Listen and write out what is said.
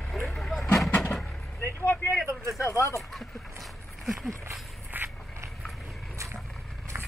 Для него передом, для себя задом.